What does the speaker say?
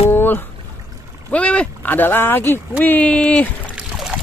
Wih, wih, wih, ada lagi. Wih.